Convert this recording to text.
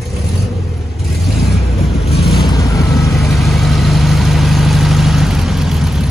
(no speech)